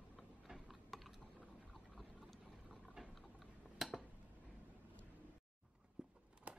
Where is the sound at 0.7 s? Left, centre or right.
Centre.